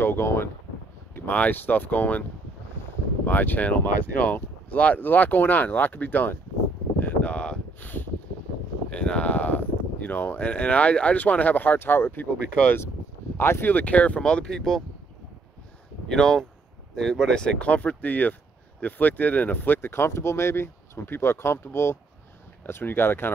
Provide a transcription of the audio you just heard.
Show going, get my stuff going, my channel, my, you know, there's a lot going on, a lot could be done. And you know, and I just want to have a heart-to-heart with people because I feel the care from other people. You know, what do they say? Comfort the afflicted and afflict the comfortable, maybe. It's when people are comfortable, that's when you got to kind of